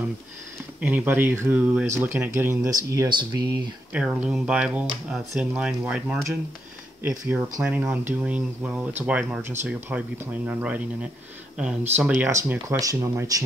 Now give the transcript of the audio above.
Anybody who is looking at getting this ESV Heirloom Bible, Thinline, wide margin, if you're planning on doing, well, it's a wide margin, so you'll probably be planning on writing in it. Somebody asked me a question on my